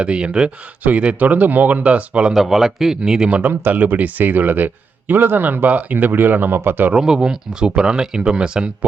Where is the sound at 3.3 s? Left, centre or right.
Right.